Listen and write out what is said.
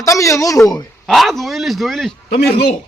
તમે એ લો હવે. હા, જોઈ લઈશ, જોઈ લઈશ. તમે લો.